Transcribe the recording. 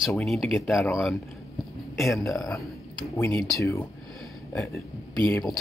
So we need to get that on, and we need to be able to.